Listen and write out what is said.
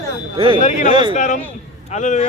అందరికీ నమస్కారం.